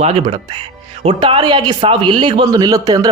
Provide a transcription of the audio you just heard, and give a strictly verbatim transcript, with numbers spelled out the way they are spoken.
ಬಿಡುತ್ತೆ. ಒಟ್ಟಾರೆಯಾಗಿ ಸಾವು ಎಲ್ಲಿಗೆ ಬಂದು ನಿಲ್ಲುತ್ತೆ ಅಂದ್ರೆ.